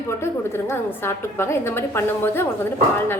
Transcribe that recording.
போட்டு கொடுத்துருங்க, அவங்க சாப்பிட்டுப்பாங்க. இந்த மாதிரி பண்ணும்போது அவங்களுக்கு வந்துட்டு பால் நல்லா.